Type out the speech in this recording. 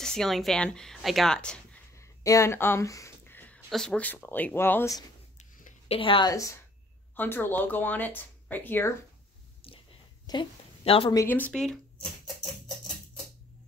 Ceiling fan I got. And this works really well. It has Hunter logo on it right here. Okay, now for medium speed.